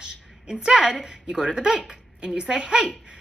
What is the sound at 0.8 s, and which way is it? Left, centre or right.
Speech, centre.